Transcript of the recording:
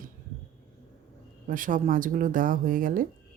এবার সব মাছগুলো দেওয়া হয়ে গেলে।